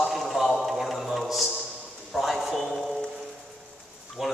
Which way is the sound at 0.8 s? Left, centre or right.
Centre.